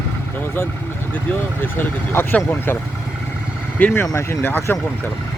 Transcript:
Ramazan gidiyor, Yaşar gidiyor. Akşam konuşalım. Bilmiyorum ben şimdi. Akşam konuşalım.